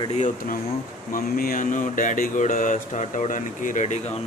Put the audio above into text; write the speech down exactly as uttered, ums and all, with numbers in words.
Ready అవుతున్నాము. Mummy అను daddy కూడా start అవ్వడానికి రెడీగా ఉన్నారు.